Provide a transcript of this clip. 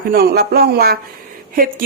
พี่น้องรับรองว่าเฮ็ดกิน